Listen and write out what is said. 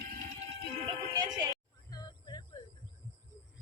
তুই দুটো ফুল নিয়ে আসে।